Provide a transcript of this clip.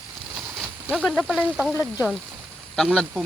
Ang ganda pala yung tanglad dyan. Tanglad po.